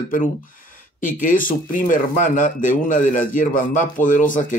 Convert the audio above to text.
Perú y que es su prima hermana de una de las hierbas más poderosas que